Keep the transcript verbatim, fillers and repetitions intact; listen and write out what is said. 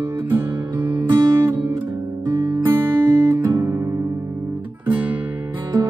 (no speech)